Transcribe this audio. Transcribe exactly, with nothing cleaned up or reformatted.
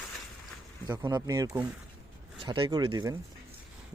যখন আপনি এরকম ছাঁটাই করে দিবেন।